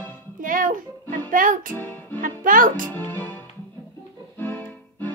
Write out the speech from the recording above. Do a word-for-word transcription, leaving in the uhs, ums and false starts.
No, a boat, a boat.